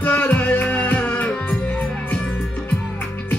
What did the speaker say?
That I am.